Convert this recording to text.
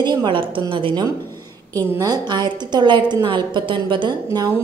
വളർത്തുന്നതിനും ഇന്ന് 1949 നവംബർ.